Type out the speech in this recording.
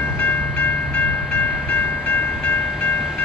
(no speech)